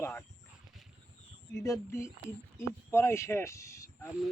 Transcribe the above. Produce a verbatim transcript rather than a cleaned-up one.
ঈদের দি ঈদ ঈদ পড়াই শেষ। আমি।